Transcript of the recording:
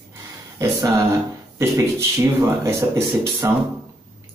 Essa perspectiva, essa percepção.